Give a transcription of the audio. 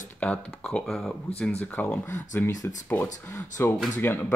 Add within the column the missed spots. So once again,